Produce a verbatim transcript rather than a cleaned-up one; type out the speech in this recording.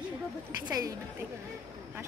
حتى يبدي.